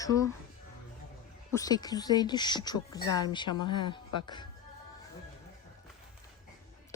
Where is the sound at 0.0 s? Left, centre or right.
Centre.